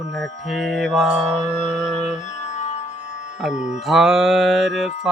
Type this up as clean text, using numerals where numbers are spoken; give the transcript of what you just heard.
ठेवा. अंधार.